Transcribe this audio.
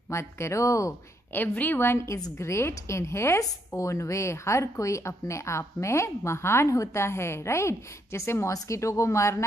मत करो। Everyone is great in his own way. हर कोई अपने आप में महान होता है, राइट? जैसे मॉस्किटो को मारना।